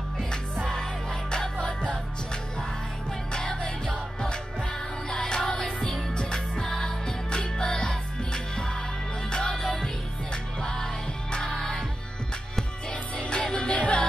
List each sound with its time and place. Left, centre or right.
1.6 s music: left
3.3 s music: left
6.1 s music: left
9.6 s music: centre
10.6 s music: left
11.5 s music: centre
13.2 s music: left
13.7 s music: left